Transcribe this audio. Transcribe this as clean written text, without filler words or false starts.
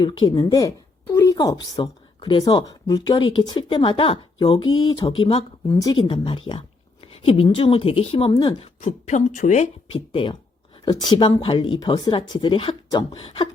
이렇게 있는데 뿌리가 없어. 그래서 물결이 이렇게 칠 때마다 여기저기 막 움직인단 말이야. 이게 민중을 되게 힘없는 부평초에 빗대요. 그래서 지방관리, 이 벼슬아치들의 학정.